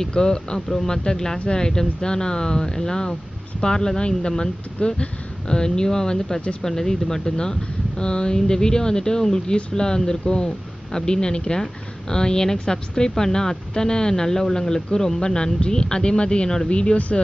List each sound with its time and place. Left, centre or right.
0.1 s speech: left
4.7 s speech: left
5.5 s speech: left